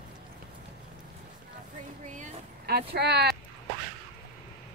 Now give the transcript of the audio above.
Pretty, Brianne? I tried.